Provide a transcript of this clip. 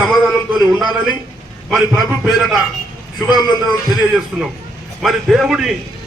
సమాధానంతో ఉండాలని మరి ప్రభు పేరట శుభానందనాలు తెలియజేస్తున్నాం. మరి దేవుడి